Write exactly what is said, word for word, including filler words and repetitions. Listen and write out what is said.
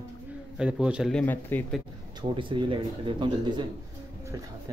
ऐसे पूजा चल रही है, मैं तो इतने छोटी सी रील एडिट कर देता हूँ जल्दी से, फिर खाते हैं।